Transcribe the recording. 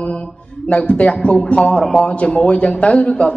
នៅផ្ទះភូមិផងរបងជាមួយអញ្ចឹងទៅឬក៏។